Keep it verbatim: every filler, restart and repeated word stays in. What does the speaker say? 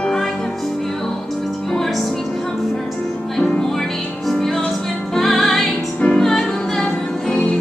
I am filled with your sweet comfort, like morning fills with light. I will never leave.